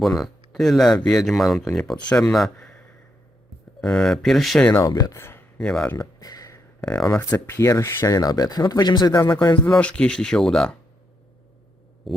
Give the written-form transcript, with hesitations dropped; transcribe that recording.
Było na tyle. Wiedźma, no to niepotrzebna. Pierścienie na obiad. Nieważne. Ona chce pierścienie na obiad. No to wejdziemy sobie teraz na koniec w lożki, jeśli się uda.